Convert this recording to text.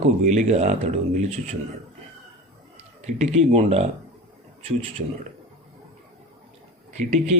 వెలిగా అతడు నిలుచుచున్నాడు. కిటికీ గుండా చూచుచున్నాడు. కిటికీ.